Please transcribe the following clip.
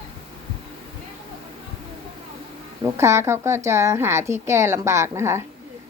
ลูกค้าเขาก็จะหาที่แก้ลำบากนะคะ